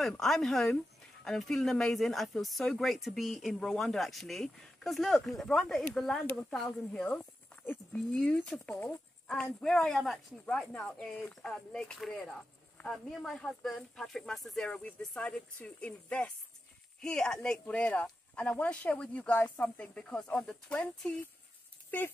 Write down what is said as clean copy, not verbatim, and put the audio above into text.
I'm home and I'm feeling amazing. I feel so great to be in Rwanda actually, because look, Rwanda is the land of 1,000 hills. It's beautiful. And where I am actually right now is Lake Burera. Me and my husband, Patrick Masozera, we've decided to invest here at Lake Burera. And I want to share with you guys something, because on the 25th